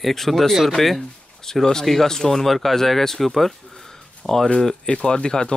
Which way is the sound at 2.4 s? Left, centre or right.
Centre.